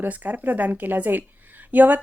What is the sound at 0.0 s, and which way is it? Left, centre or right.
Speech, right.